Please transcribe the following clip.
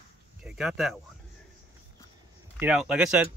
Okay, got that one. You know, like I said,